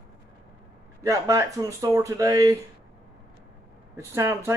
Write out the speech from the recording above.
Got back from the store today. It's time to take